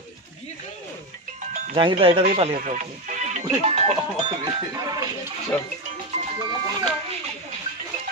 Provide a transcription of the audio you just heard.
জাহাঙ্গীর দা, এটা দিয়ে পালিয়ে।